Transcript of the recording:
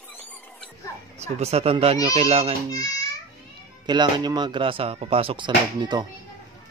So basta tandaan nyo, kailangan yung mga grasa papasok sa loob nito.